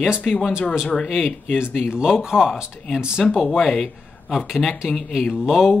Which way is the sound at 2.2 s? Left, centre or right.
Centre.